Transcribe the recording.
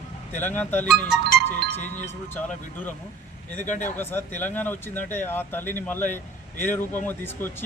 తెలంగాణ తల్లిని చేంజ్ చేసుడు చాలా విడ్డూరము. ఎందుకంటే ఒకసారి తెలంగాణ వచ్చిందంటే ఆ తల్లిని మళ్ళీ వేరే రూపంలో తీసుకొచ్చి.